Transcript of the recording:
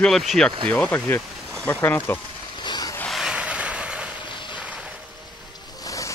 Je lepší jak ty, jo, takže bacha na to.